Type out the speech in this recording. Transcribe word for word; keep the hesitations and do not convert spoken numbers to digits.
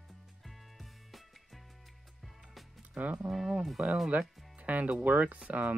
Oh, well, that kind of works. Um,